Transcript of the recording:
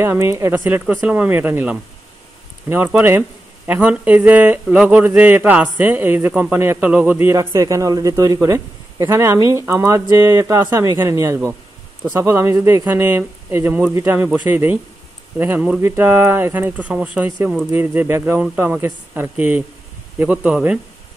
আমি এটা সিলেক্ট করছিলাম, আমি এটা নিলাম। নেওয়ার পরে এখন এই যে লোগোর যে এটা আছে, এই যে কোম্পানি একটা লোগো দিয়ে রাখছে এখানে অলরেডি তৈরি করে, এখানে আমি আমার যে এটা আছে আমি এখানে নিয়ে আসবো। তো সাপোজ আমি যদি এখানে এই যে মুরগিটা আমি বসেই দেই, দেখেন মুরগিটা এখানে একটু সমস্যা হয়েছে, মুরগির যে ব্যাকগ্রাউন্ডটা আমাকে আর কি ইয়ে করতে হবে।